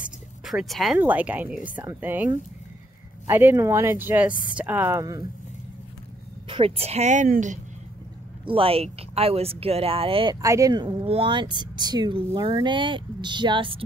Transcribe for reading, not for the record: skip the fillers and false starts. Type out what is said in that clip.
Pretend like I knew something. I didn't want to just pretend like I was good at it. I didn't want to learn it just